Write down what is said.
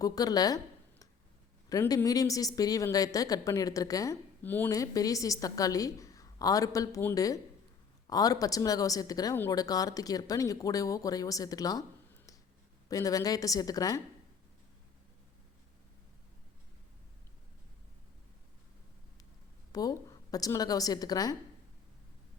குக்கரில் 2 medium size பெரிய வெங்காயத்தை கட் பண்ணி எடுத்திருக்கேன். 3 பெரிய சைஸ் தக்காளி, 6 பல் பூண்டு, 6 பச்சை மிளகாவை சேர்த்துக்கிறேன். உங்களோட காரத்துக்கு ஏற்ப நீங்கள் கூடவோ குறையவோ சேர்த்துக்கலாம். இப்போ இந்த வெங்காயத்தை சேர்த்துக்கிறேன். இப்போது பச்சை மிளகாவை சேர்த்துக்கிறேன்.